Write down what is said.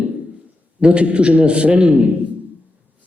Do tych, którzy nas zranili.